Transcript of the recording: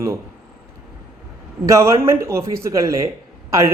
Government ഓഫീസുകളിലെ.